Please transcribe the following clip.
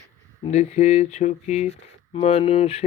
দেখেছ কি মানুষ?